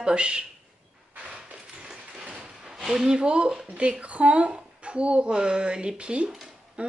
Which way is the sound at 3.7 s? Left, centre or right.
Right.